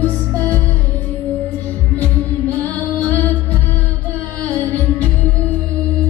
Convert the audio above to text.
Bayu membawa kabar rindu.